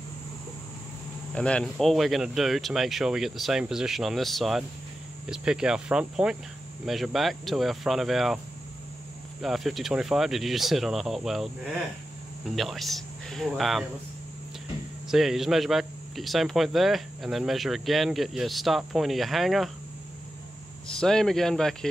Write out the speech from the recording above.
And then all we're going to do to make sure we get the same position on this side is pick our front point, measure back to our front of our 5025. Did you just sit on a hot weld? Yeah. Nice. Oh, that's hairless. So yeah, you just measure back, get your same point there, and then measure again, get your start point of your hanger. Same again back here.